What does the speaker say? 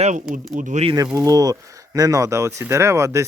У дворі не було, не треба оці дерева, десь.